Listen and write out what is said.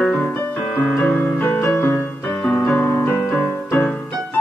(no speech)